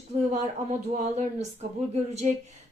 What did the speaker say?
Var ama dualarınız kabul görecek.